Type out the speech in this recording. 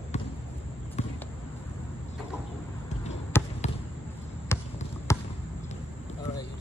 All right.